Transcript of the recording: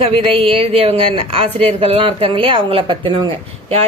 கவிதை எழுதியவங்க ஆசிரியர்கள்லாம் இருக்காங்க இல்லையா, அவங்கள பற்றினவங்க. யார்?